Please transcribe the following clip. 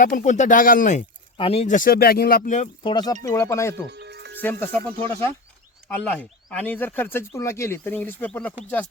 पण कोणता डाग आला नाही आणि जसं बॅगिंगला आपल्या थोडासा पिवळापणा येतो, सेम तसा पण थोडासा आला आहे. आणि जर खर्चाची तुलना केली तर इंग्लिश पेपरला खूप जास्त.